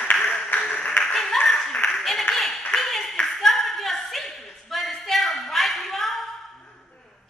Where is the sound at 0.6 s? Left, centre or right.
Left.